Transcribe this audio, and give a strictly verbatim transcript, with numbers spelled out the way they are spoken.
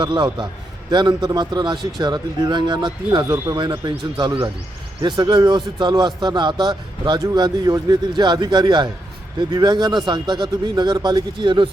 होता. त्यानंतर मात्र नाशिक शहरातील दिव्यांगांना तीन हजार रुपये महिना पेन्शन चालू झाली. हे सगळं व्यवस्थित चालू असताना आता राजीव गांधी योजनेतील जे अधिकारी आहे ते दिव्यांगांना सांगता का तुम्ही नगरपालिकेची N O C.